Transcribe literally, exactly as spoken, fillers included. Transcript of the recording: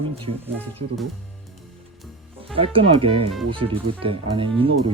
포인트 옷에 쭈루루. 깔끔하게 옷을 입을 때 안에 이너로.